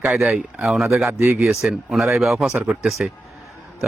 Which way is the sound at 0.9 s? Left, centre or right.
Right.